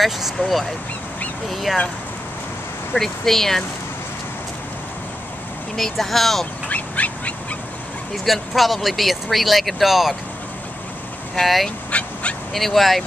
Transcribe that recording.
Precious boy. He pretty thin. He needs a home. He's going to probably be a three-legged dog. Okay? Anyway.